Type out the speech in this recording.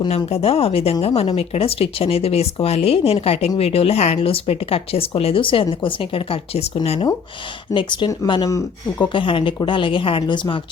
కదా, ఆ విధంగా మనం ఇక్కడ స్టిచ్ అనేది వేసుకోవాలి. నేను కటింగ్ వీడియోలో హ్యాండ్ లూజ్ పెట్టి కట్ చేసుకోలేదు, సో అందుకోసం ఇక్కడ కట్ చేసుకున్నాను. నెక్స్ట్ మనం ఇంకొక హ్యాండ్ కూడా అలాగే hand loose mark.